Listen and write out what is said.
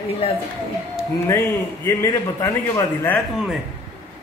हिला सकती। नहीं, ये मेरे बताने के बाद हिलाया तुमने।